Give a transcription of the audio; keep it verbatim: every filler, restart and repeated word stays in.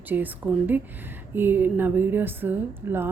చేసుకోండి. ఈ నా వీడియోస్ లా.